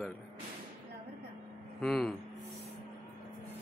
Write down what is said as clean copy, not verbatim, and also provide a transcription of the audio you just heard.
Flower का।